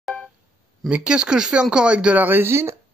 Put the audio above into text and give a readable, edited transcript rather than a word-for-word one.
Mais qu'est-ce que je fais encore avec de la résine?